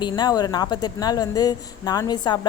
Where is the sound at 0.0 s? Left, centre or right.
Centre.